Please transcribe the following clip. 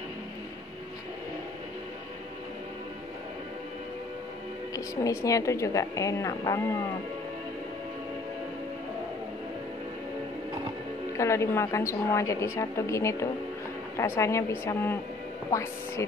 Kismisnya tuh juga enak banget. Kalau dimakan semua jadi satu gini tuh rasanya bisa pas.